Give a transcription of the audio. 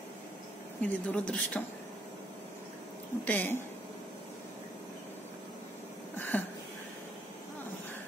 ఇది దురదృష్టం. అంటే.